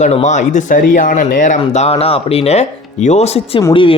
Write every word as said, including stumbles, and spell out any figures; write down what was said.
இது சரியான நேரம் தானா அப்படின்னு யோசிச்சு முடிவு.